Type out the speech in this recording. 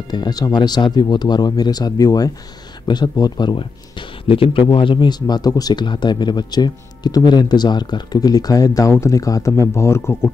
हैं। ऐसा हमारे साथ भी बहुत बार हुआ है, मेरे साथ भी हुआ है, मेरे साथ बहुत बार हुआ है। लेकिन प्रभु आज हमें इस बातों को सिखलाता है मेरे बच्चे कि तू मेरा इंतज़ार कर, क्योंकि लिखा है दाऊद ने कहा था मैं भोर को उठ।